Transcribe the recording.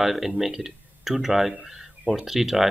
And make it 2 drive or 3 drive.